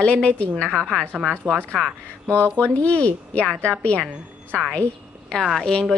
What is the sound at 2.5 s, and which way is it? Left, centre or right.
Speech, left.